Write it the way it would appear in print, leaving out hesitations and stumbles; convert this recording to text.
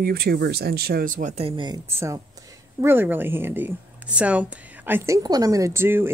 YouTubers and shows what they made. So really, really handy. So I think what I'm going to do